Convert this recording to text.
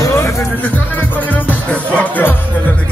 And if it's fucked up.